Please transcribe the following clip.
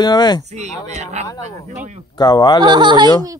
De una vez. Sí, cabal, le digo yo.